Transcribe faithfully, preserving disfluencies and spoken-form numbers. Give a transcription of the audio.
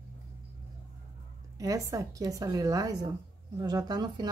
Essa aqui, essa lilás, ó, ela já tá no final.